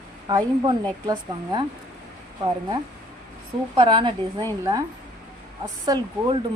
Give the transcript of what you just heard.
ஐம்பொன் நெக்லஸ் தாங்க. பாருங்கள், சூப்பரான டிசைனில் அசல் கோல்டு.